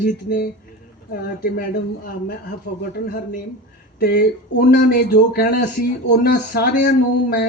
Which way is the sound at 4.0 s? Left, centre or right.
Left.